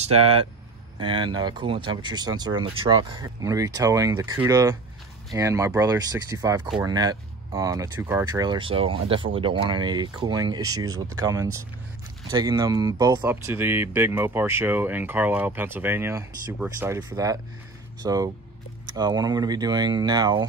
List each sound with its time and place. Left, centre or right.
0.0 s speech: centre